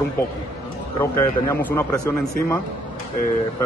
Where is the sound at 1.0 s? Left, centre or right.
Centre.